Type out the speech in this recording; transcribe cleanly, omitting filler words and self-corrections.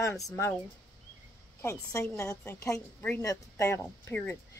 As mold. Can't see nothing. Can't read nothing without them, period.